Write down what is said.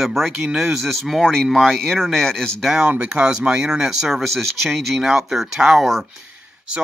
The breaking news this morning, my internet is down because my internet service is changing out their tower. So